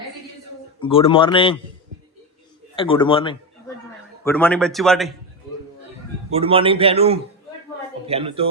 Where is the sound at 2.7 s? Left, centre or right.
Centre.